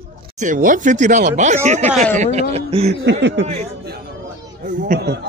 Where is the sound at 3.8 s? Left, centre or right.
Right.